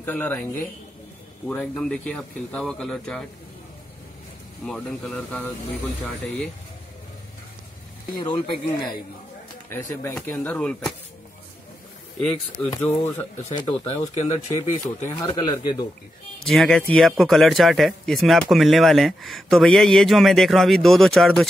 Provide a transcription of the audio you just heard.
Colour आएंगे पूरा एकदम। देखिए आप, खिलता हुआ colour chart, modern colour का बिल्कुल चार्ट है ये। ये रोल पैकिंग में आएगी, ऐसे बैग के अंदर रोल पैक। एक जो सेट होता है उसके अंदर 6 पीस होते हैं, हर कलर के 2 पीस। जी हाँ गाइस, ये आपको कलर चार्ट है, इसमें आपको मिलने वाले हैं। तो भैया ये जो मैं देख रहा हूँ अभी 2 2 4 2।